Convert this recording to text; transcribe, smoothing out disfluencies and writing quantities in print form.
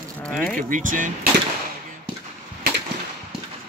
And you can reach in.